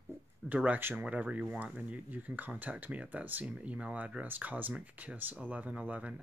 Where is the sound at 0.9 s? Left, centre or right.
Right.